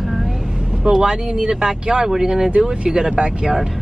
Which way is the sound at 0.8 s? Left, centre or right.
Right.